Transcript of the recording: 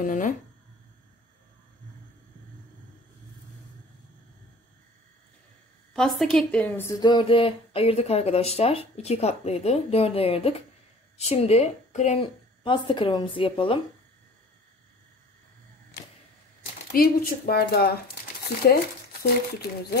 Önüne. Pasta keklerimizi 4'e ayırdık arkadaşlar. 2 katlıydı. 4'e ayırdık. Şimdi pasta kremamızı yapalım. 1,5 bardağı süte, soğuk sütümüze.